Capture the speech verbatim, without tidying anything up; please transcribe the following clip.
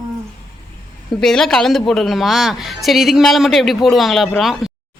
இப்போ இதெல்லாம் கலந்து போட்டுக்கணுமா? சரி, இதுக்கு மேலே மட்டும் எப்படி போடுவாங்களா அப்புறம்?